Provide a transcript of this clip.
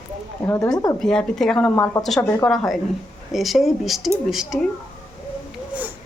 এখন দেখেছো তো, ভিআইপি থেকে এখনও মালপত্র সব বের করা হয়নি, এসেই বৃষ্টি বৃষ্টি।